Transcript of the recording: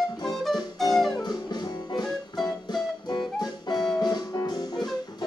(no speech)